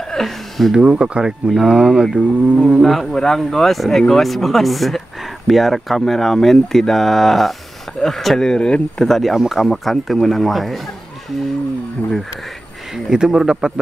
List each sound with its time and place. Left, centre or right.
0.1 s a sound: centre
0.7 s speech: centre
2.8 s speech: centre
9.1 s speech: centre
12.9 s speech: centre